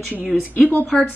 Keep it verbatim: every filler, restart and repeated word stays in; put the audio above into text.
To use equal parts.